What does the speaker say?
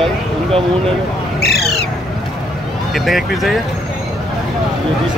उनका मुंह नहीं। कितने का एक पीस है ये? ये?